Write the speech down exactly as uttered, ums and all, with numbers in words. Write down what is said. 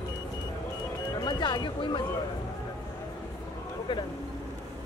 मत जा आगे, कोई मत जाओ। Okay done.